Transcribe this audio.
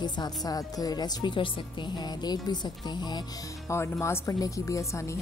के साथ साथ रेस्ट भी कर सकते हैं, लेट भी सकते हैं और नमाज़ पढ़ने की भी आसानी।